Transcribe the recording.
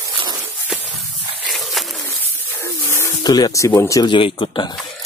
Tuh lihat si boncil juga ikutan.